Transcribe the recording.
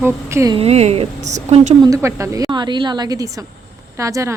Okay, కొంచెం ముందుకు పెట్టాలి. ఆ రీల్ అలాగే తీసాం. రాజా.